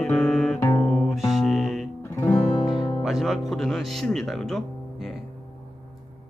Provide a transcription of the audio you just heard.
레, 도, 시. 마지막 코드는 C입니다. 그죠? 예.